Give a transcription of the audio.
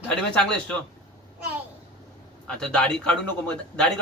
दाढी मध्ये चांगला दिसतो. आता दाढी काढू नको मग दाढी.